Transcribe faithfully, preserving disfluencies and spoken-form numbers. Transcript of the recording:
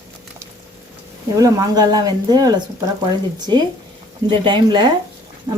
எவ்வளோ மாங்காய்லாம் வெந்து அவ்வளோ சூப்பராக குழஞ்சிடுச்சு. இந்த டைமில்.